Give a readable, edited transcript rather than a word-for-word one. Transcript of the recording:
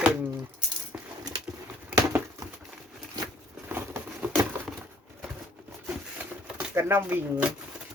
เป็น กันดั้มวิง